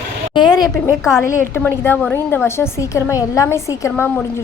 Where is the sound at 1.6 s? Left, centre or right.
Left.